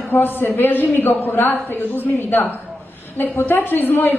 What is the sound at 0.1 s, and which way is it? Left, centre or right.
Speech, left.